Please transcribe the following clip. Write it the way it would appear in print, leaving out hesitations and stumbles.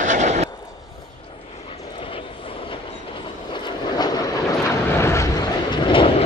(no speech)